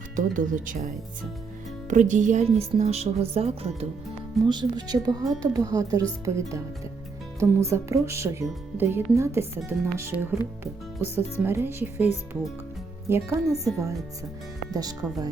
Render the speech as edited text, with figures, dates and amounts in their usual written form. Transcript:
Хто долучається. Про діяльність нашого закладу можемо ще багато-багато розповідати, тому запрошую доєднатися до нашої групи у соцмережі Facebook, яка називається Дашковець.